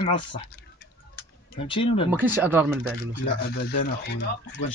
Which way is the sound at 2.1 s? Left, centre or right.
Centre.